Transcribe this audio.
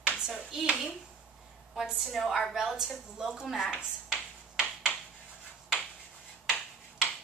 So E wants to know our relative local max.